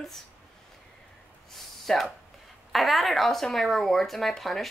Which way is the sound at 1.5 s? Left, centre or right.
Centre.